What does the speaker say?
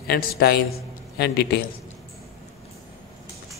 and styles and details.